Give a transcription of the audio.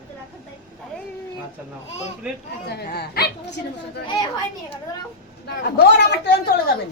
আচ্ছা নাও, কমপ্লিট। হ্যাঁ। দৌড়, আমার ট্রেন চলে যাবে।